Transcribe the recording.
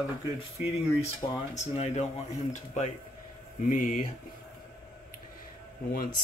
A good feeding response, and I don't want him to bite me. And once